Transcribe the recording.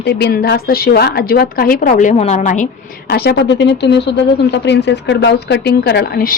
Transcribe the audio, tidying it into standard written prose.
ते बिनधास्त शिवा, अजिबात काही प्रॉब्लेम होणार नाही. अशा पद्धतीने तुम्ही सुद्धा जर तुमचा princess cut blouse cutting कराल आणि.